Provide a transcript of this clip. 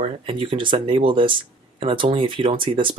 And you can just enable this, and that's only if you don't see this.